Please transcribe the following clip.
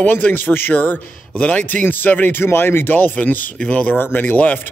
One thing's for sure, the 1972 Miami Dolphins, even though there aren't many left,